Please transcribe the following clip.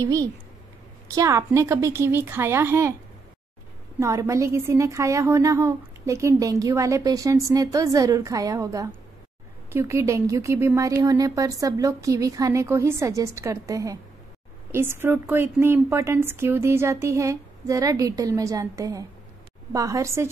Kiwi, क्या आपने कभी कीवी खाया है? नॉर्मली किसी ने खाया हो ना हो, लेकिन डेंगू वाले पेशेंट्स ने तो ज़रूर खाया होगा, क्योंकि डेंगू की बीमारी होने पर सब लोग कीवी खाने को ही सजेस्ट करते हैं। इस फ्रूट को इतनी इम्पोर्टेंस क्यों दी जाती है, ज़रा डिटेल में जानते हैं। बाहर से।